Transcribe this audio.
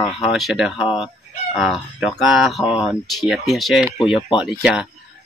Họ sẽ được họ đó cả họ thiệt tiền sẽ bùi bỏ đi cha.